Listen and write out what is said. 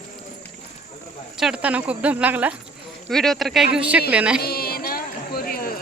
चढताना खूप दम लागला. व्हिडिओ तर काही घेऊ शकले नाही.